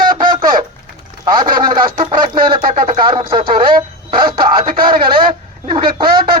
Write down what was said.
ಬೇಕು. ಆದ್ರೆ ನಿನಗೆ ಅಷ್ಟು ಪ್ರಜ್ಞೆ ಇರತಕ್ಕಂಥ ಕಾರ್ಮಿಕ ಸಚಿವರೇ, ಭ್ರಷ್ಟ ಅಧಿಕಾರಿಗಳೇ, ನಿಮಗೆ ಕೋರ್ಟ್.